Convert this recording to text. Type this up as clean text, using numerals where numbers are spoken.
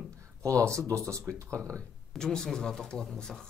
Қол алысып, достасып кеттік ары қарай. Жұмысыңызға тоқталатын болсақ.